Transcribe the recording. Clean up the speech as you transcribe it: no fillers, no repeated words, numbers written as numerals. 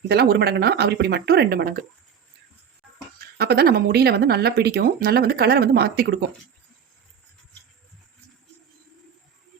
இதெல்லாம் ஒரு மடங்குனா அவுரிப்பொடி மட்டும் 2 மடங்கு. அப்போ தான் நம்ம முடியில வந்து நல்லா பிடிக்கும், நல்லா வந்து கலரை வந்து மாற்றி கொடுக்கும்.